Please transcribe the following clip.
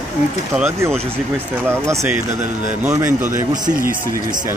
In tutta la diocesi questa è la sede del movimento dei cursiglisti di Cristiani.